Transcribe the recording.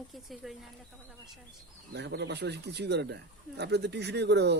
কিছুই করি না, লেখাপড়ার পাশাপাশি। লেখাপড়ার পাশাপাশি কিছুই করে না। আপনি তো টিউশনি করে।